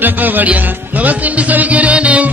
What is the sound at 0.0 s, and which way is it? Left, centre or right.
Music, right.